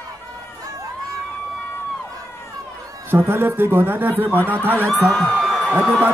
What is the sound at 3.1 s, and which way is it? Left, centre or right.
Speech, right.